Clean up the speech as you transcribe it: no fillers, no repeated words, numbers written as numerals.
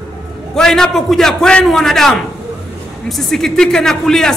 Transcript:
Kwa hiyo inapokuja kwenu wanadamu, msisikitike na kulia.